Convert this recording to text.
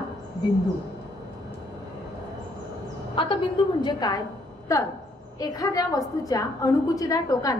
बिंदू. आता बिंदू म्हणजे काय, तर एखाद्या वस्तूच्या अणुकुचीदार टोकाने.